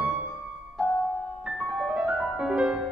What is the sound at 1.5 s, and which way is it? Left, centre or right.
Music, centre.